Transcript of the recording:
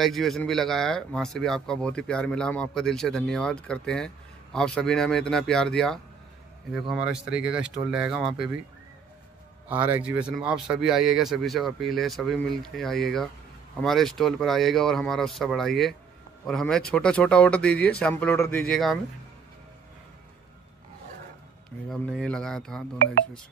Exhibition भी लगाया है, वहाँ से भी आपका बहुत ही प्यार मिला। हम आपका दिल से धन्यवाद करते हैं, आप सभी ने हमें इतना प्यार दिया। ये देखो हमारा इस तरीके का स्टॉल रहेगा वहाँ पे भी आहार एग्जीबिशन में। आप सभी आइएगा, सभी से अपील है, सभी मिल के आइएगा, हमारे स्टॉल पर आइएगा और हमारा उत्साह बढ़ाइए और हमें छोटा छोटा ऑर्डर दीजिए, सैम्पल ऑर्डर दीजिएगा हमें। हमने ये लगाया था दोनों एग्जीबिशन।